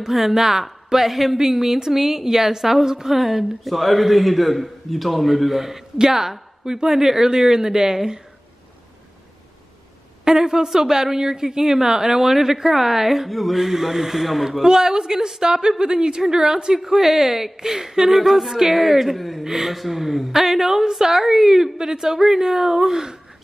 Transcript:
Plan that. But him being mean to me, yes, that was planned. So everything he did, you told him to do that? Yeah, we planned it earlier in the day. And I felt so bad when you were kicking him out and I wanted to cry. You literally let me kick out my brother. Well, I was gonna stop it, but then you turned around too quick. And I got scared. Today. You're messing with me. I know, I'm sorry, but it's over now.